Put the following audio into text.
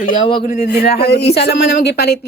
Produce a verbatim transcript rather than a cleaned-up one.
Kuyawa gud ni nila. Isa lang man naman gipalit.